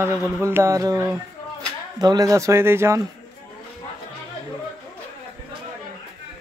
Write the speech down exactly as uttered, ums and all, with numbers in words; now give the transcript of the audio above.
ବୁଲବୁଲ ଦା ଆରୁ ଧବଲେ ଦା ଶୋଇ ଦେଇଛନ୍।